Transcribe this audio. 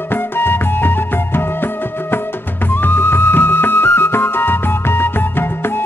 (no speech)